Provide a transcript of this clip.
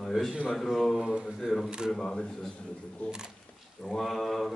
열심히 만들었는데 여러분들 마음에 드셨으면 좋겠고 영화가.